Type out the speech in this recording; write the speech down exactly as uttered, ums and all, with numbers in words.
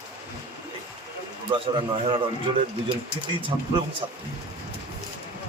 এই ডোডাসারা নয়ারহাট অঞ্চলের দুজন কৃতি ছাত্র এবং ছাত্রী।